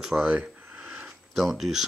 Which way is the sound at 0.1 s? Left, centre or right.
Centre.